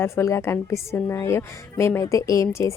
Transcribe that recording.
కలర్ఫుల్గా కనిపిస్తున్నాయో. మేమైతే ఏం చేసాం.